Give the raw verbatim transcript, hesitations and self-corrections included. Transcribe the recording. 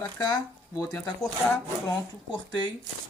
Pra cá, vou tentar cortar. Pronto, cortei.